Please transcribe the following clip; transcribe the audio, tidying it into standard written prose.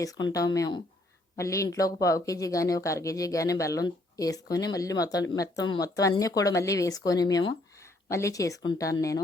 చేసుకుంటాము మేము. మళ్ళీ ఇంట్లో ఒక పావు కేజీ కానీ ఒక అర కేజీ కానీ బెల్లం వేసుకొని మళ్ళీ మొత్తం మొత్తం మొత్తం అన్నీ కూడా మళ్ళీ వేసుకొని మేము మళ్ళీ చేసుకుంటాను నేను.